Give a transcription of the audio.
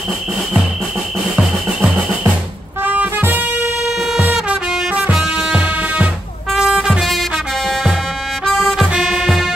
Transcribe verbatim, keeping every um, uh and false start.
(no speech)